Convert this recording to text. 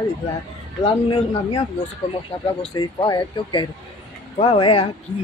Lá na minha louça para mostrar para vocês qual é que eu quero. Qual é a que